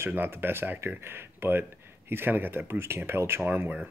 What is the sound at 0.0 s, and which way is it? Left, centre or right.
Speech, right.